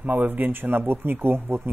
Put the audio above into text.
Małe wgięcie na błotniku. Błotnik